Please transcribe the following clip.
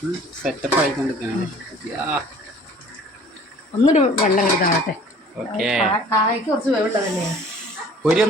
Setup ആയിക്കൊണ്ടിരിക്കുകയാണ്. ഒന്നൊരു വെള്ളം കരുതാവട്ടെ. ഓക്കെ. കായ്ക്ക് കുറച്ച് വേവുള്ളതല്ലേ. ഒരു.